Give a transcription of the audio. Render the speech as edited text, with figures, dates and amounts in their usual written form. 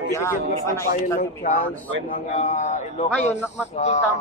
Binigyan na po tayo ng chance ng Ilocos. Ngayon, makikita.